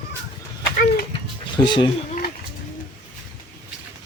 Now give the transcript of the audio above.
হয়েছে।